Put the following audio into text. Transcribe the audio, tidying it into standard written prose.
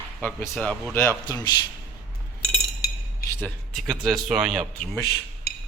Bak mesela burada yaptırmış. İşte ticket restoran yaptırmış.